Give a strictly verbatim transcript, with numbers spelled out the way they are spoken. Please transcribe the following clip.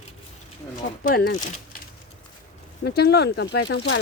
แน่นอน เขาเปิ้นนั่นกะมันจังล่นกันไปทั้งพ่อ